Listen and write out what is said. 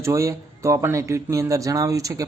જોઈએ તો આપણને ટ્વીટની અંદર જણાવ્યું છે કે.